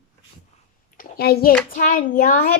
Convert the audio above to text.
Ya yeter ya. Hep.